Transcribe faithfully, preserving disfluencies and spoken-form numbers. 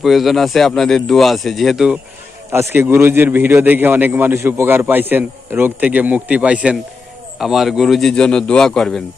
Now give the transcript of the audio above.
প্রয়োজন আছে, আপনাদের দোয়া আছে। যেহেতু আজকে গুরুজির ভিডিও দেখে অনেক মানুষ উপকার পাইছেন, রোগ থেকে মুক্তি পাইছেন, আমার গুরুজির জন্য দোয়া করবেন।